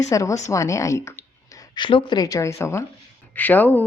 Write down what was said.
सर्वस्वाने ऐक. श्लोक 43वा.